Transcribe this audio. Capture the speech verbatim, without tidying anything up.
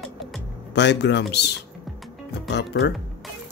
five grams na popper.